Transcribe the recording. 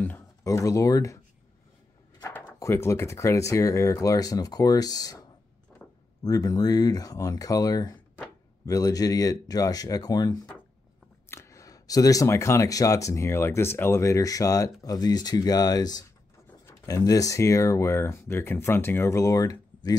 Overlord. Quick look at the credits here. Eric Larson, of course. Ruben Rude on color. Village Idiot, Josh Eckhorn. So there's some iconic shots in here, like this elevator shot of these two guys, and this here where they're confronting Overlord.